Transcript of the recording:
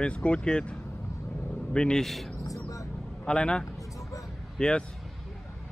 Wenn es gut geht, bin ich อะไรนะ Yes.